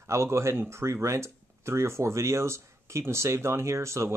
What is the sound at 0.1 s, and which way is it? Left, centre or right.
Speech, right.